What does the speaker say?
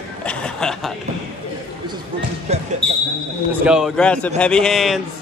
This is Brooks' pet. Let's go aggressive, heavy hands.